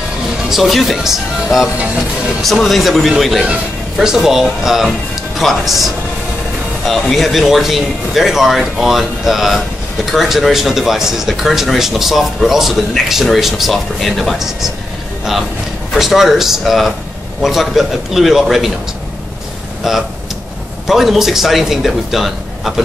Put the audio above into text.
So a few things. Some of the things that we've been doing lately. First of all, products. We have been working very hard on the current generation of devices, the current generation of software, but also the next generation of software and devices. For starters, I want to talk a little bit about Redmi Note. Probably the most exciting thing that we've done up